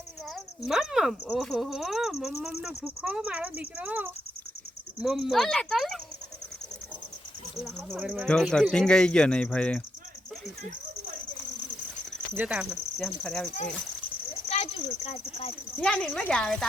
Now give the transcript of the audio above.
મમ્મમ, ઓહો હો, મમ્મમ નો ભૂખો મારો દીકરો મમ્મમ. જો તો ટીંગાઈ ગયો નહીં ભાઈ. જતા હમણાં જામ ફરે આવી. કાચું કાચું કાચું. ધ્યાની મજા આવે.